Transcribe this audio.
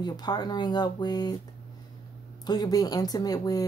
You're partnering up with, who you're being intimate with.